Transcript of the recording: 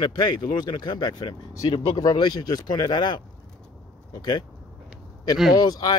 To pay. The Lord's going to come back for them. See, the book of Revelation just pointed that out. Okay? And all eyes.